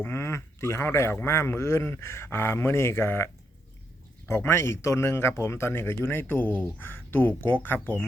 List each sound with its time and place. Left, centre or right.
0.0 s speech: left
4.4 s speech: left